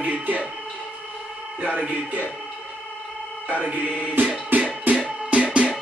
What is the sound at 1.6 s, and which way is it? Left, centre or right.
Speech, right.